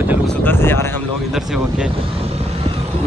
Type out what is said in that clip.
जुलूस उधर से जा रहे हैं, हम लोग इधर से होके।